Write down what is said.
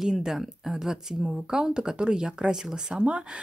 Линда 27-го каунта, который я красила сама.